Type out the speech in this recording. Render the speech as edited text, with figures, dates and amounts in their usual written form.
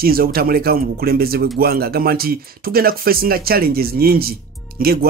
Kiyinza obutamulekawo mu bukulembeze bw'eggwanga. Agamba nti tugenda kufacinga challenges nyingi ng'eggwanga.